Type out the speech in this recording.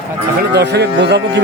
আসলে দর্শকের বোঝাবো।